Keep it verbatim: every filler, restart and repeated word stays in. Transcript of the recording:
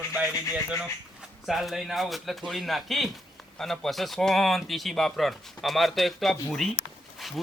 બાયરી બે જણો સાલ લઈને આવું એટલે થોડી નાખી અને પછી શાંતિથી બાપરણ. અમારે તો એક તો આ ભૂરી.